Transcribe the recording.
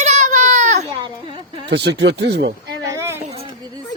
Bedava. Teşekkür ettiniz mi? Evet.